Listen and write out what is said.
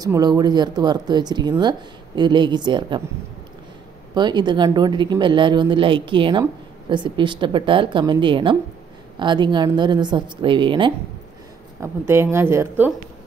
മുളക് പൊടി ചേർത്ത് വറുത്ത് വെച്ചിരിക്കുന്നത് ഇതിലേക്ക് ചേർക്കാം. അപ്പോൾ ഇത് കണ്ടുകൊണ്ടിരിക്കുമ്പോൾ എല്ലാവരും ഒന്ന് ലൈക്ക് ചെയ്യണം, റെസിപ്പി ഇഷ്ടപ്പെട്ടാൽ കമൻറ്റ് ചെയ്യണം, ആദ്യം കാണുന്നവരൊന്ന് സബ്സ്ക്രൈബ് ചെയ്യണേ. അപ്പം തേങ്ങ ചേർത്തു.